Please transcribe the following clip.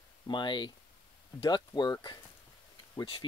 My ductwork, which